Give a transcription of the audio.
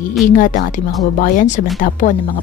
Ingat ang ating mga kababayan sa banta po ng mga